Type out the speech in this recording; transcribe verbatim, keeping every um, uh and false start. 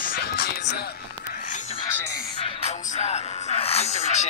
Hands up, victory chain. Don't stop, victory chain.